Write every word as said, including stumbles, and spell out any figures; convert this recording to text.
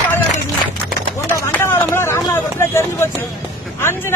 பாதுகாத்துருக்கீங்க. உங்க வண்டவாளம்லாம் ராமநாதபுரத்துல தெரிஞ்சு போச்சு. அஞ்சு.